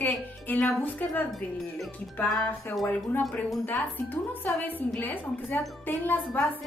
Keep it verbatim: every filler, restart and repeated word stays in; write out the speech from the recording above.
Que en la búsqueda del equipaje o alguna pregunta, si tú no sabes inglés, aunque sea, ten las bases.